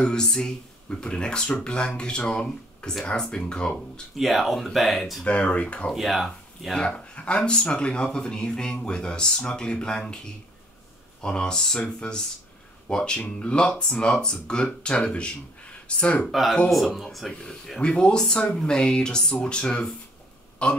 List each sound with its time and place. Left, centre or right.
0.0 s speech: centre
4.2 s speech: centre
5.2 s speech: left
5.9 s speech: centre
11.2 s speech: centre
16.3 s speech: centre
17.3 s speech: centre